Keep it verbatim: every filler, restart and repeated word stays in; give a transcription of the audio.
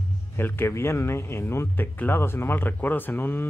El que viene en un teclado, si no mal recuerdo, es en un.